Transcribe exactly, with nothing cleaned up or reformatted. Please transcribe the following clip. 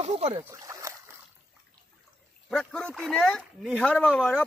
શું કરે છે? પ્રકૃતિને નિહાળવા વાળા.